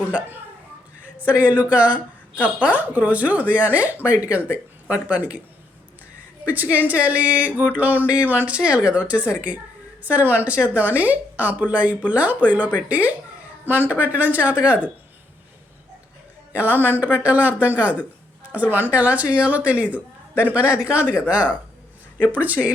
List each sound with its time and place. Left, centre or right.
1.0 s speech: right
6.4 s speech: right
16.5 s speech: right